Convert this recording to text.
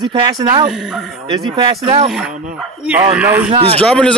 Is he passing out? Is he passing out? I don't know. Oh, no, he's not. He's dropping his